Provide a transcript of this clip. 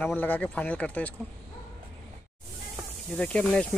लगा के फाइनल करते हैं इसको। ये देखिए हमने इसमें।